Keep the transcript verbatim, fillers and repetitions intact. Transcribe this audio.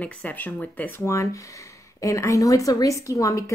Exception with this one. And I know it's a risky one because